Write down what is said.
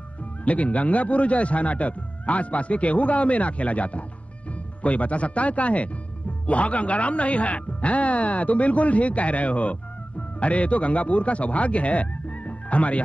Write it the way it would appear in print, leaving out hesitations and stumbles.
लेकिन गंगापुर जैसा नाटक आसपास के केहू गांव में ना खेला जाता। कोई बता सकता है कहाँ है? वहाँ गंगाराम नहीं है। हाँ, तुम बिल्कुल ठीक कह रहे हो। अरे तो गंगापुर का सौभाग्य है, हमारे।